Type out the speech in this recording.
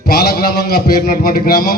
పాల గ్రామంగా పేరున్నటువంటి గ్రామం.